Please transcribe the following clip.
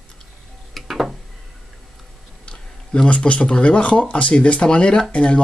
Lo hemos puesto por debajo, así de esta manera, en el